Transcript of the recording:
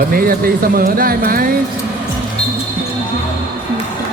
วันนี้จะตีเสมอได้ไหม